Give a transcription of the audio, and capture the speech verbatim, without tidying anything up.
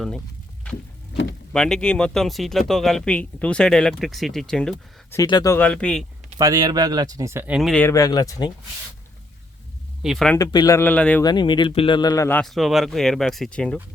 ఉన్నాయి. బండికి మొత్తం సీట్లతో కలిపి two side electric seat ఇచ్చిండు. సీట్లతో కలిపి పది ఎయిర్ బ్యాగులు వచ్చినాయి సార్, ఎనిమిది ఎయిర్ బ్యాగులు వచ్చినాయి. ఈ ఫ్రంట్ పిల్లర్లలో లేవు కానీ మిడిల్ పిల్లర్లలో లాస్ట్ వరకు ఎయిర్ బ్యాగ్స్ ఇచ్చిండు.